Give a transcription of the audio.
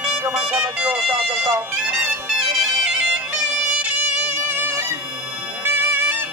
جیو ماشاءاللہ جیو استاد الطاف۔